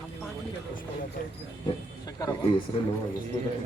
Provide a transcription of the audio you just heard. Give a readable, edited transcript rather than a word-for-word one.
ಹೆಸರೇನು?